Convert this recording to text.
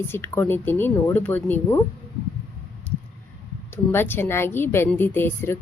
ಬೇಯಿಸಿಟ್ಕೊಂಡಿದ್ದೀನಿ, ನೋಡ್ಬೋದು ನೀವು. ತುಂಬ ಚೆನ್ನಾಗಿ ಬೆಂದಿದೆ ಹೆಸರು.